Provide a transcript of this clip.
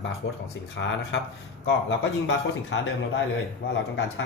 บาร์โค้ดของสินค้านะครับ ก็เราก็ยิงบาร์โค้ดสินค้าเดิมเราได้เลย ว่าเราต้องการชั่ง